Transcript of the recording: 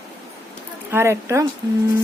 আর একটা।